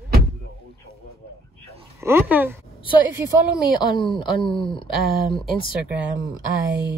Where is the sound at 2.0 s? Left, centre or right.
Centre.